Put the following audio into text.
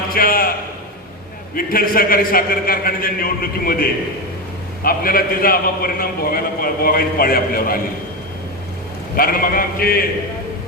मागच्या विठ्ठल सहकारी साखर कारखान्याच्या निवडणुकीमध्ये आपल्याला त्याचा आबा परिणाम भोगायची पाळी आपल्यावर आली. कारण मग आमचे.